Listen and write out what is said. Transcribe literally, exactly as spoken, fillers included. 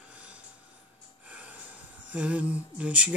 And then she